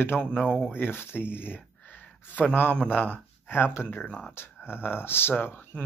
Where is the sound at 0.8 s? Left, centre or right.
Left.